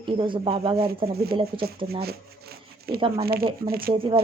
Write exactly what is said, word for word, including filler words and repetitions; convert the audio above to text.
ఈరోజు బాబాగారు తన బిడ్డలకు చెప్తున్నారు. ఇక మనదే మన చేతి.